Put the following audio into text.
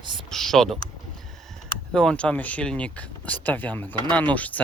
Z przodu. Wyłączamy silnik, stawiamy go na nóżce.